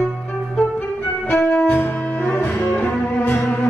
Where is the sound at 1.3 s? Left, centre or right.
Left.